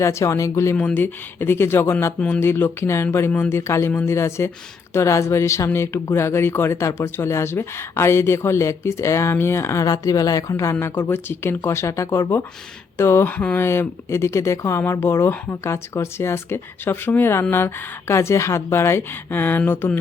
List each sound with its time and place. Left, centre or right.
0.0 s speech: left
0.8 s speech: left
2.1 s speech: centre
2.4 s speech: left
9.8 s speech: left
13.7 s speech: left